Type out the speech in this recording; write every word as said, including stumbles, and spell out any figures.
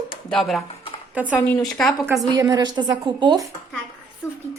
Dobra. To co, Ninuśka, pokazujemy resztę zakupów? Tak, sówki.